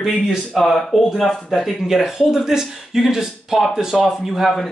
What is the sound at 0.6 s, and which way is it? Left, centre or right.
Speech, centre.